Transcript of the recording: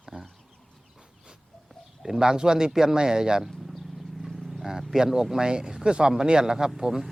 เป็นบางส่วนที่เปลี่ยนใหม่อาจารย์ เปลี่ยนอกใหม่คือซ่อมพะเนียดแหละครับผม